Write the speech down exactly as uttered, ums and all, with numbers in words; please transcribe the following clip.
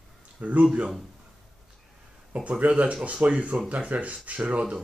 Lubią opowiadać o swoich kontaktach z przyrodą.